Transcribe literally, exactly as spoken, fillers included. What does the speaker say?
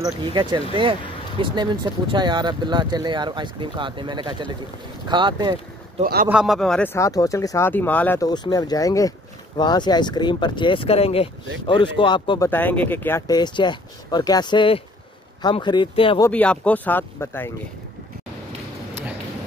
चलो ठीक है, चलते हैं। इसने भी उनसे पूछा, यार अब्दुल्ला चले यार आइसक्रीम खाते हैं। मैंने कहा चले जी खाते हैं। तो अब हम अब हमारे साथ हॉस्टल के साथ ही माल है, तो उसमें अब जाएंगे, वहाँ से ice cream purchase करेंगे और उसको आपको बताएंगे कि क्या टेस्ट है और कैसे हम ख़रीदते हैं, वो भी आपको साथ बताएंगे।